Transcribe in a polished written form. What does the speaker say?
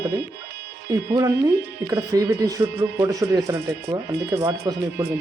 ఉంటుంది. ఈ పూలన్నీ ఇక్కడ ప్రీ వెడ్డింగ్ షూట్లు, ఫోటో షూట్ చేస్తారంట ఎక్కువ. అందుకే వాటి కోసం ఈ పూలు.